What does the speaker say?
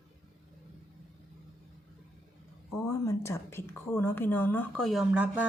โอ้ยมันจับผิดคู่เนาะพี่น้องเนาะก็ยอมรับว่า